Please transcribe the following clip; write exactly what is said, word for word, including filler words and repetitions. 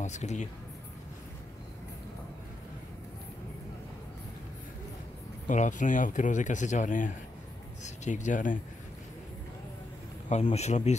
के लिए। और आप सुनाइए, आपके रोज़े कैसे जा रहे हैं? ठीक जा रहे हैं? आज माशाअल्लाह भी।